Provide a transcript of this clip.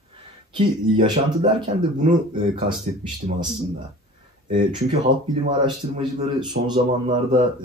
Ki yaşantı derken de bunu kastetmiştim aslında. Çünkü halk bilimi araştırmacıları son zamanlarda